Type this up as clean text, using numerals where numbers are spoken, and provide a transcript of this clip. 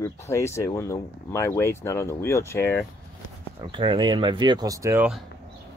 Replace it when my weight's not on the wheelchair. I'm currently in my vehicle still.